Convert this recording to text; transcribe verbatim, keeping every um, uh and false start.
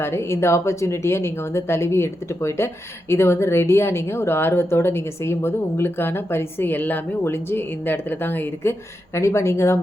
இந்த ஆப்பர்ச்சுனிட்டியை நீங்கள் வந்து தழுவி எடுத்துகிட்டு போயிட்டு இதை வந்து ரெடியாக நீங்கள் ஒரு ஆர்வத்தோடு நீங்கள் செய்யும்போது உங்களுக்கான பரிசு எல்லாமே ஒளிஞ்சு இந்த இடத்துல தாங்க இருக்குது. கண்டிப்பாக நீங்கள் தான்.